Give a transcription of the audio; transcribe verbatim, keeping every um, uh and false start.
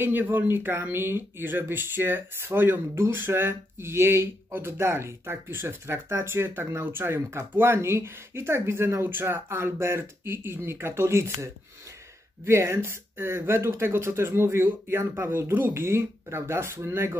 Niewolnikami i żebyście swoją duszę jej oddali. Tak pisze w traktacie, tak nauczają kapłani i tak widzę naucza Albert i inni katolicy. Więc według tego, co też mówił Jan Paweł drugi, prawda, słynnego